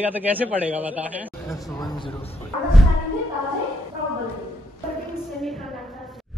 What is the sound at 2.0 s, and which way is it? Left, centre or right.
Bow-wow, left.